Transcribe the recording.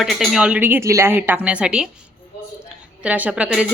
बटाटे मी ऑलरेडी घेतलेले आहेत टाकण्यासाठी. तर अशा प्रकारे.